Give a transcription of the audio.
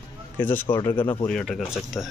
कि जिसको ऑर्डर करना पूरी ऑर्डर कर सकता है।